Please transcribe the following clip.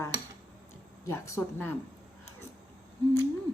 อยากซดน้ำ